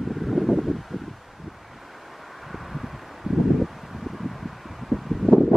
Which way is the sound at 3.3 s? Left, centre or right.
Centre.